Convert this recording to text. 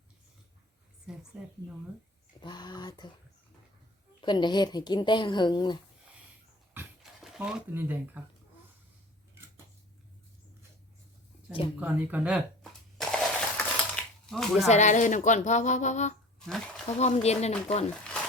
แซ่บๆพี่น้องเอ้ย ป้าเถอะเพิ่นจะเฮ็ดให้กินแต่หึงๆเลย โอ้ตัวนี้แดงครับใส่น้ำก้อนนี้ก่อนเด้อโอ้ อย่าใส่ได้เลยน้ำก้อนพอพอพอพอ ฮะ พอพอมันเย็นเลยน้ำก้อน